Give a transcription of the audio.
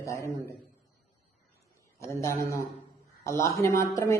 കാര്യമുണ്ട്. അതെന്താണെന്നോ? അള്ളാഹുവിനെ മാത്രമേ.